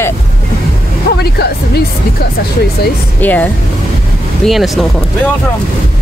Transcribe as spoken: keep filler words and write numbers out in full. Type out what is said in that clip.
How many cuts? These the cuts are straight size. Yeah. We in a snow cone. Where you all from?